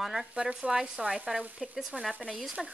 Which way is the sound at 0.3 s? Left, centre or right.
Right.